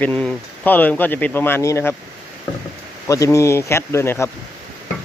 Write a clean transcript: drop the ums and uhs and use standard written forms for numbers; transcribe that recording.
เป็นท่อเดิมก็จะเป็นประมาณนี้นะครับ ก็จะมีแคทด้วยนะครับ